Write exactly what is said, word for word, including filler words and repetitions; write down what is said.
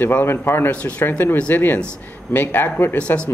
Development partners to strengthen resilience, make accurate assessments.